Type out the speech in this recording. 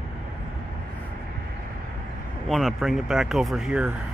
I want to bring it back over here.